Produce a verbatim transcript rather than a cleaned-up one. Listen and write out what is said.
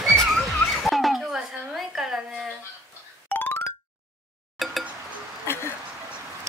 今日は寒いからね。